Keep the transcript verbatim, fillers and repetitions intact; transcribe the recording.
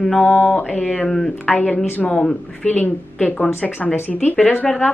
No eh, hay el mismo feeling que con Sex and the City, pero es verdad.